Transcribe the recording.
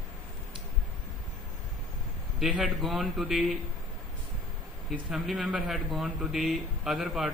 They had gone to the, his family member had gone to the other part.